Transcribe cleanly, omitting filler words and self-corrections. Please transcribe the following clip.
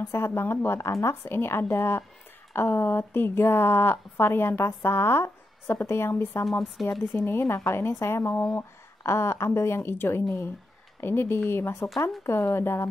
Sehat banget buat anak. Ini ada tiga varian rasa seperti yang bisa Moms lihat di sini. Nah, kali ini saya mau ambil yang hijau ini. Ini dimasukkan ke dalam.